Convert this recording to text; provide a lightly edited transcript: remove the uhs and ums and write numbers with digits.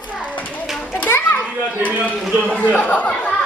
준비가 되면 도전하세요.